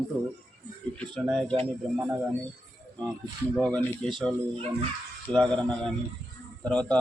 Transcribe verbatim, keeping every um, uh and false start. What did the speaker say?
ఈ కృష్ణనాయక్ కానీ, బ్రహ్మన్న కానీ, కృష్ణబాబు కానీ, కేశవులు కానీ, సుధాకర్ అన్న కానీ, తర్వాత.